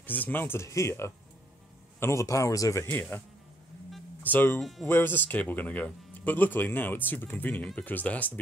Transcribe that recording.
Because it's mounted here, and all the power is over here. So where is this cable going to go? But luckily now it's super convenient because there has to be